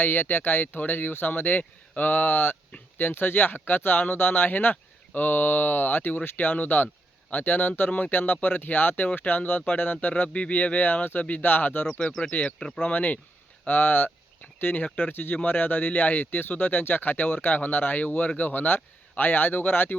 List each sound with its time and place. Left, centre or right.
0.0 s speech: left
11.9 s speech: left
12.3 s speech: left
15.1 s speech: left
15.4 s speech: left